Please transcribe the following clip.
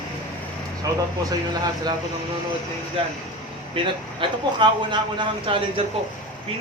Shoutout po sa inyo lahat, sa lahat po ng nanonood ngayon dyan. Ito po, kauna-unahang challenger po.